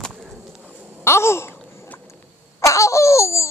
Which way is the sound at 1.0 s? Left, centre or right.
Left.